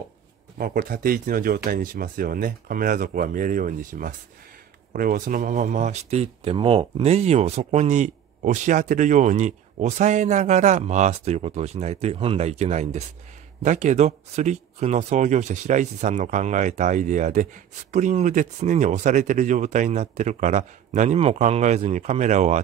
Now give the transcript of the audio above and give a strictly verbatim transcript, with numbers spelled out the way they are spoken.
まあこれ縦位置の状態にしますよね。カメラ底が見えるようにします。これをそのまま回していっても、ネジをそこに押し当てるように押さえながら回すということをしないと本来いけないんです。だけど、スリックの創業者白石さんの考えたアイデアで、スプリングで常に押されてる状態になってるから、何も考えずにカメラを